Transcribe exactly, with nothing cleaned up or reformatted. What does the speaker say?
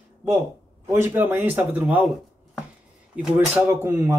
Bom, hoje pela manhã eu estava dando uma aula e conversava com um